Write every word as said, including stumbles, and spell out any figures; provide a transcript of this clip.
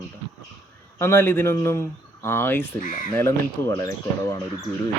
എന്നാൽ ഇതിനൊന്നും ആയുസില്ല, നിലനിൽപ്പ് വളരെ കുറവാണ് ഒരു ഗുരു.